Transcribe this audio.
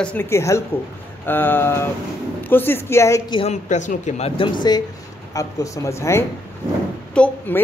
प्रश्न के हल को कोशिश किया है कि हम प्रश्नों के माध्यम से आपको समझाएं। तो।